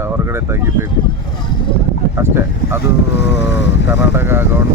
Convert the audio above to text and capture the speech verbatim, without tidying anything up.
ಹೊರಗಡೆ ತೆಗಿಬೇಕು ಅಷ್ಟೇ. ಅದು ಕರ್ನಾಟಕ ಗೌರ್ಮೆಂಟ್.